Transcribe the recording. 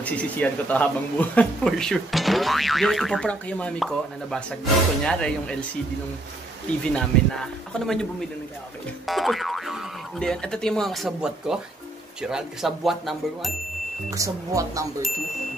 Pagsisisihan ko to habang buhay, for sure. Hindi, ipaprank ko yung mami ko na nabasag. Kunyari, yung LCD ng TV namin na ako naman yung bumili ng kaya okay. Hindi, at ito yung mga kasabwat ko. Gerald, kasabwat number 1. Kasabwat number 2.